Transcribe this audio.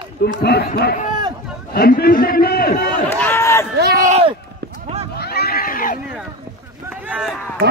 अंतिम सिग्नल।